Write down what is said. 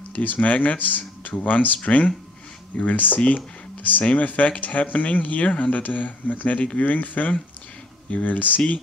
these magnets to one string, you will see the same effect happening here under the magnetic viewing film. You will see